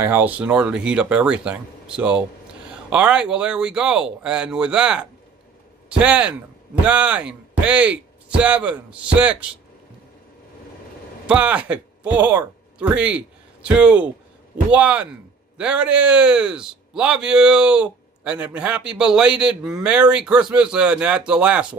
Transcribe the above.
House in order to heat up everything. So, all right, well, there we go. And with that, 10, 9, 8, 7, 6, 5, 4, 3, 2, 1. There it is. Love you. And happy belated Merry Christmas. And that's the last one.